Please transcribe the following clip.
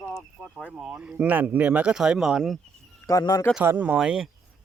ก็ถอยหมอนดิ นั่นเหนื่อยมาก็ถอยหมอน ก่อนนอนก็ถอนหมอย